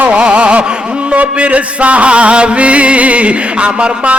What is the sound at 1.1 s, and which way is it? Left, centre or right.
Music, right.